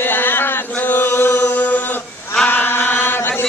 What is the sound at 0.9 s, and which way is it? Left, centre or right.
Chant, left.